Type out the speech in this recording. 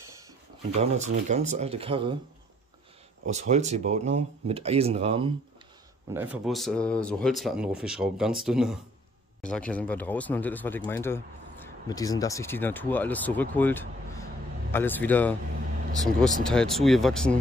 Und damals so eine ganz alte Karre aus Holz gebaut noch, mit Eisenrahmen und einfach bloß so Holzlatten draufgeschraubt, ganz dünne. Ich sag, hier sind wir draußen und das ist, was ich meinte, mit diesem, dass sich die Natur alles zurückholt, alles wieder zum größten Teil zugewachsen.